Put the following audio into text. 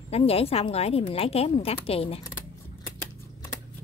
Đánh rễ xong rồi thì mình lấy kéo mình cắt kỳ nè.